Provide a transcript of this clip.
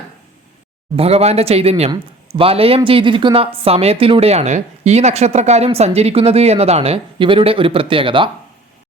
ഭഗവാന്റെ ചൈതന്യം വലയം ചെയ്തിരിക്കുന്ന സമയത്തിലൂടെയാണ് ഈ നക്ഷത്രക്കാരും സഞ്ചരിക്കുന്നത് എന്നതാണ് ഇവരുടെ ഒരു പ്രത്യേകത.